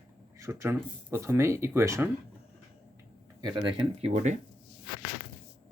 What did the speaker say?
সূত্র প্রথমেই ইকুয়েশন, এটা দেখেন কিবোর্ডে।